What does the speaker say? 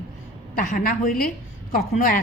তাহা না হইলে কখনো।